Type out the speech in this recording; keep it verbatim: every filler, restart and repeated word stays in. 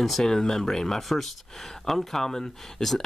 Insane in the Membrane. My first uncommon is an